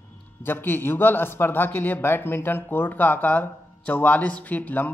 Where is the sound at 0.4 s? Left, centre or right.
Left.